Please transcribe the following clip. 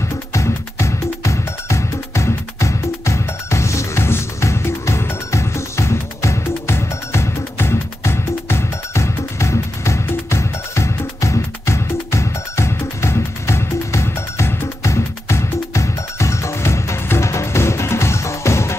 (no speech)